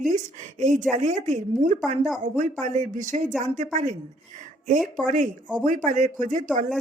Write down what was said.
Police এই জালিয়াতির মূল পাণ্ডা অভয় পালের বিষয়ে জানতে পারেন। এরপরেই অভয় পালের খোঁজে তল্লাশি।